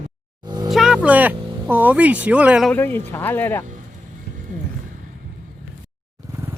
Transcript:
ชาบเลย โอ้วิ่งฉิวเลยเราต้องอิจฉาเลยเนี่ย